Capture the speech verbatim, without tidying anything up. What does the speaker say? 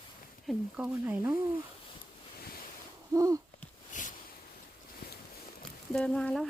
เห็นกอไหนเนาะ อืม เดินมาแล้ว